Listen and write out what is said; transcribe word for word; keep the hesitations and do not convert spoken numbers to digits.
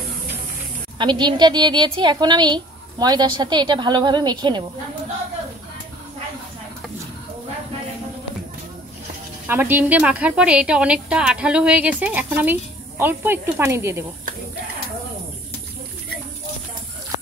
আমি ডিমটা দিয়ে দিয়েছি। এখন আমি ময়দার সাথে এটা ভালোভাবে মেখে নেব। আমার ডিম দিয়ে মাখার পরে এটা অনেকটা আঠালো হয়ে গেছে। এখন আমি অল্প একটু পানি দিয়ে দেব।